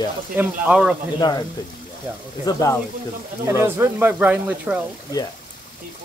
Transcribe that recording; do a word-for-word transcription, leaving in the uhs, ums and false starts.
Yeah. In our opinion. In our opinion, yeah. Yeah, okay. It's a ballad. 'Cause And it was written by Brian Littrell. Yeah.